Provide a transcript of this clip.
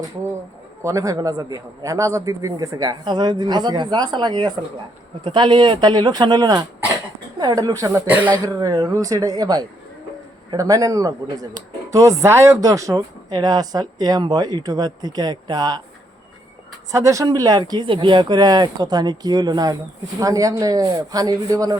কনে পাইবেন আজাদি এখন? এখন আজাদির দিন গেছে গা। আজাদির দিন গেছে। আজাদি যা চালা গেছে গা। তো তাহলে তাহলে লোকসান হলো না? না, এটা লোকসান না তো, এটা লাইফের রুলস, এটা এ ভাই, এটা মেনে নেওয়া লাগবো নিজেকে। তো যাই হোক দর্শক, এটা আসল এম বয় ইউটিউবার থেকে একটা সাজেশন বিলে আর কি, যে বিয়া করে কথা নিয়ে কি হলো না হলো কিছু। ফানি, আপনি ফানি ভিডিও বানানো।